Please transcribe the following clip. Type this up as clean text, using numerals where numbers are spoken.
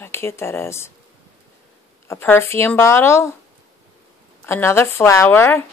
How cute that is. A perfume bottle. Another flower.